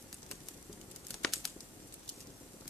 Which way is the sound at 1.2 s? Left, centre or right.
Centre.